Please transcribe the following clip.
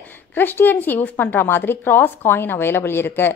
Christians use பண்ணுற மாதிரி cross coin available இருக்குது.